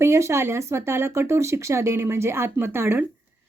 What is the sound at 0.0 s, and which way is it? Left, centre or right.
Speech, right.